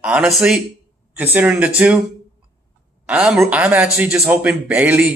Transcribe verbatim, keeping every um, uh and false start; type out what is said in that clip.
Honestly, considering the two, I'm, I'm actually just hoping Bayley